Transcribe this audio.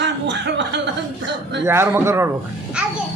ಯಾರ ಮಕ್ಕ ನೋಡ್ಬೇಕು?